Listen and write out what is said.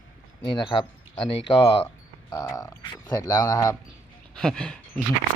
นี่นะครับ อันนี้ก็ เสร็จแล้วนะครับ